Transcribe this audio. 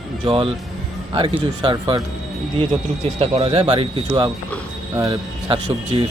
জল আর কিছু সার ফার দিয়ে যতটুকু চেষ্টা করা যায় বাড়ির কিছু শাকসবজির।